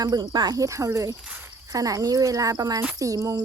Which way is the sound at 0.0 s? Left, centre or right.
Right.